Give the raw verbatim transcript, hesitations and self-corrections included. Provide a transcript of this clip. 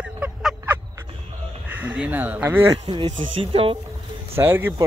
No tiene nada, boludo. Amigo, necesito saber que por